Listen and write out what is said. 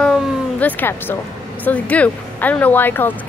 This capsule. It says Goop. I don't know why I call it.